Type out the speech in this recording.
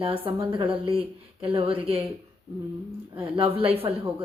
ಸಂಬಂಧಗಳಲ್ಲಿ ಕೆಲವರಿಗೆ ಲವ್ ಲೈಫಲ್ಲಿ ಹೋಗುತ್ತೆ.